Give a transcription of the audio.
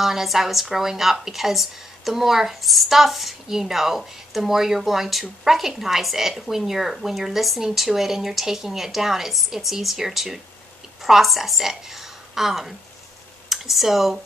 As I was growing up, because the more stuff you know, the more you're going to recognize it when you're listening to it and you're taking it down. It's easier to process it. So.